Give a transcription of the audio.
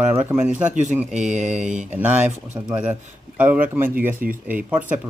What I recommend is not using a knife or something like that. I would recommend you guys to use a part separator.